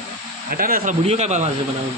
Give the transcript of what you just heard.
हटा ना साला, वीडियो का बनाओ।